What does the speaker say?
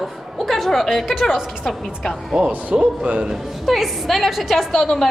U Kaczorowskich Stolpnicka. O, super! To jest najlepsze ciasto numer